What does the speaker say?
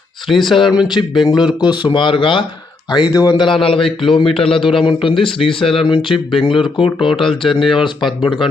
శ్రీశైలం నుంచి బెంగళూరుకు సుమారుగా 540 కిలోమీటర్ల దూరం ఉంటుంది. శ్రీశైలం నుంచి బెంగళూరుకు total journey hours 13.